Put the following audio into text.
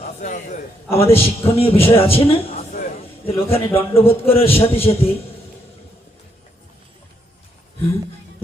আমাদের শিক্ষণীয় বিষয় আছে না? তাহলে ওখানে দণ্ডবোধ করার সাথে সাথে।